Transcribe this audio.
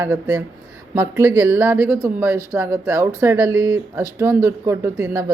ಆಗುತ್ತೆ. ಮಕ್ಳಿಗೆಲ್ಲರಿಗೂ ತುಂಬ ಇಷ್ಟ ಆಗುತ್ತೆ. ಔಟ್ಸೈಡಲ್ಲಿ ಅಷ್ಟೊಂದು ದುಡ್ಡು ಕೊಟ್ಟು ತಿನ್ನೋ.